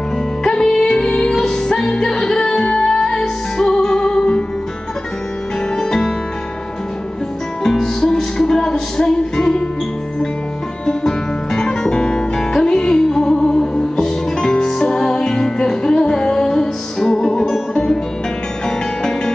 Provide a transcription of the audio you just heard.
Caminhos sem ter regresso, sonhos quebrados sem fim, caminhos sem ter regresso.